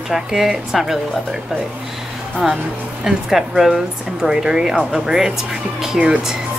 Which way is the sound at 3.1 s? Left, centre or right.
Centre.